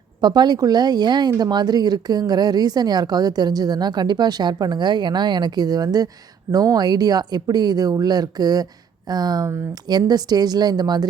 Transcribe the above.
பப்பாளிக்குள்ளே ஏன் இந்த மாதிரி இருக்குங்கிற ரீசன் யாருக்காவது தெரிஞ்சதுன்னா கண்டிப்பாக ஷேர் பண்ணுங்கள். ஏன்னா எனக்கு இது வந்து நோ ஐடியா, எப்படி இது உள்ளே இருக்குது, எந்த ஸ்டேஜில் இந்த மாதிரி.